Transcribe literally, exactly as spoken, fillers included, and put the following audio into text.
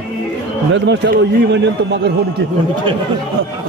مےٚ دوٚپمَس چلو یی ؤنِن تہٕ مگر ہُہ نہٕ کِہیٖنۍ۔